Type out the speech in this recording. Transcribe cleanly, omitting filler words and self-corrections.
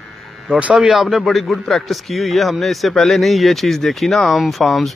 Doctor साहब, ये आपने बड़ी गुड प्रैक्टिस की हुई है, हमने इससे पहले नहीं ये चीज़ देखी ना आम फार्म्स।